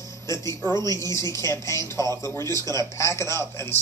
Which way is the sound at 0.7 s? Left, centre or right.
Left.